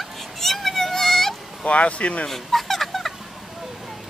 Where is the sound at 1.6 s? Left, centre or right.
Left.